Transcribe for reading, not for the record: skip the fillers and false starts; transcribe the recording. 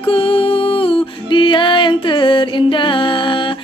Dia yang terindah.